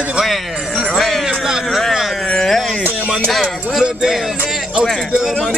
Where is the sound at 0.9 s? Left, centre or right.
Centre.